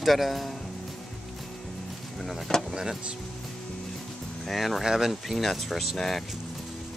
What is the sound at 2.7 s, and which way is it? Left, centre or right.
Speech, centre.